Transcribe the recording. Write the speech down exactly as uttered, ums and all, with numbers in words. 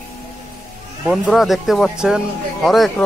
বন্ধুরা দেখতে পাচ্ছেন হরেক।